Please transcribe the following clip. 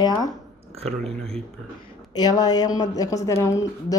É a Carolina Reaper. Ela é considerada